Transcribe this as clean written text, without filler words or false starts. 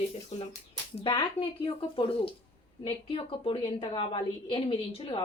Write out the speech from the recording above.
చేసేసుకుందాం. Back neck యొక్క పొడుగు, నెక్ యొక్క పొడుగు ఎంత కావాలి? 8 ఇంచులు కావాలి.